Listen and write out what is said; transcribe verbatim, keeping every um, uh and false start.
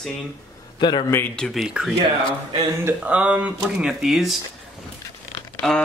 Seen. That are made to be creepy. Yeah, and um, looking at these, uh,